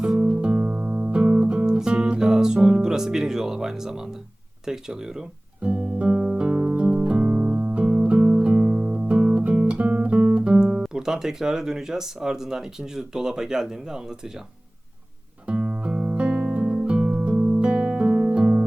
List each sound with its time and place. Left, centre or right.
0.0 s music: centre
4.6 s speech: centre
5.6 s music: right
15.4 s guitar: centre